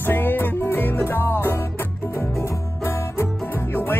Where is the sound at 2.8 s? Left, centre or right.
Left.